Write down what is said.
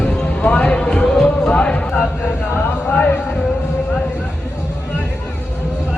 Waheguru Waheguru Satnam Waheguru.